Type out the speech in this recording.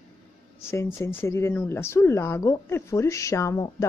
Senza inserire nulla sull'ago e fuoriusciamo da